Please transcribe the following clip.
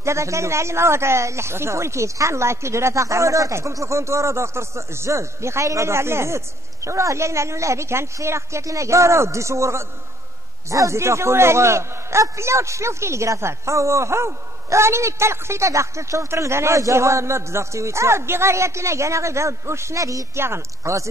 Labas a lmɛellem, awa lḥess ifulki, subḥan Allah, كي دورا فاق. أنا تكمت الكونتوار هذا اختار الزاج. بخير a lmɛellem. شو الله المعلم، الله يهديك، هانت السيرة اختيات المكانة. لا، لا، ودي صور زين زيت كله. فلا وتسلوفتي الكرافات. حاو، حاو. يعني ميت القفيطة داخل تصوفت رمضان. يا ما داختي ويت. ودي غير يات المكانة غير وش نادي يتيغن.